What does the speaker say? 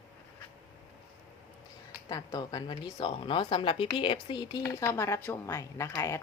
ตามต่อกันวันที่2เนาะสำหรับพี่ๆ FC ที่เข้ามารับชมใหม่นะคะแอด